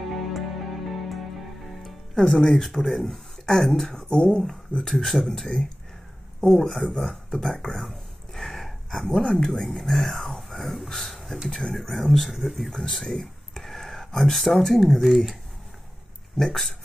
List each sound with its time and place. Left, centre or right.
0.3 s music: centre
2.1 s speech: centre
3.9 s speech: centre
4.8 s speech: centre
7.6 s a sound: centre
9.4 s speech: centre
16.4 s speech: centre